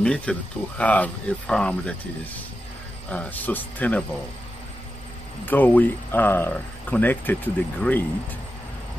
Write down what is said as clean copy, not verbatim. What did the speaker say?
Committed to have a farm that is sustainable. Though we are connected to the grid,